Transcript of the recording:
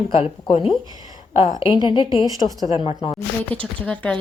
కలుపుకొని ఏంటంటే టేస్ట్ వస్తుంది అనమాట. మీరైతే చక్కగా ట్రై.